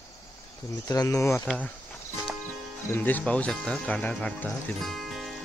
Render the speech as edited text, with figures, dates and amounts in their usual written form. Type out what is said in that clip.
तर मित्रांनो, आता संदेश पाहू शकता, कांदा काढता ते बघा.